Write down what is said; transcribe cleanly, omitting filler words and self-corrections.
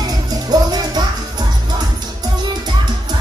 Con esta.